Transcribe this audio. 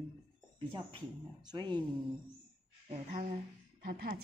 比较平了，所以你，它踏。